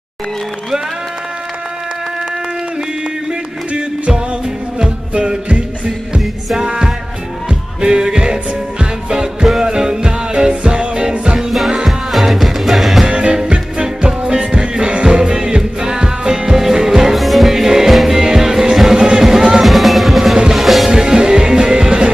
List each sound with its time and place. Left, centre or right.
6.1 s music: right
11.3 s music: centre
13.0 s music: right
14.2 s music: right
17.1 s music: centre
19.6 s music: centre
20.9 s music: right